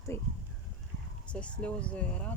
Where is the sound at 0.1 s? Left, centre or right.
Left.